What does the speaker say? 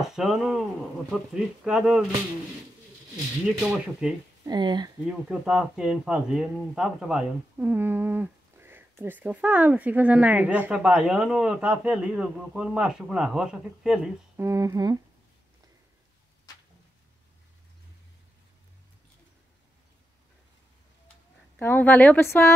Passando, eu tô triste por causa do dia que eu machuquei. É. E o que eu tava querendo fazer, não tava trabalhando. Por isso que eu falo, fico fazendo arte. Se eu estivesse trabalhando, eu tava feliz. Eu, quando machuco na roça, eu fico feliz. Uhum. Então, valeu, pessoal.